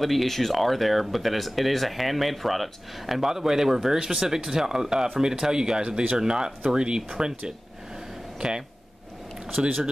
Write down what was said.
Issues are there, but it is a handmade product. And by the way, they were very specific to tell for me to tell you guys that these are not 3D printed. Okay, so these are